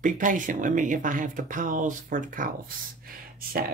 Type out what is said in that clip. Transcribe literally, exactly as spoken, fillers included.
Be patient with me if I have to pause for the coughs. So.